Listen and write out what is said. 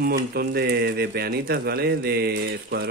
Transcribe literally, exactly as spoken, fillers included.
Un montón de, de peanitas, ¿vale? De Escuadrón.